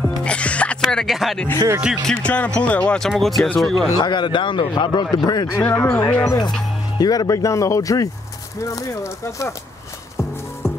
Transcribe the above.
I swear to God. Here, keep trying to pull that. Watch, I'm gonna go to the tree. Watch. I got it down though. I broke the branch. Mira, mira, mira, mira. You gotta break down the whole tree. Mira, mira, acá está.